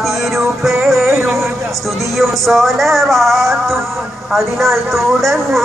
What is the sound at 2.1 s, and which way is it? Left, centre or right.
Speech, centre.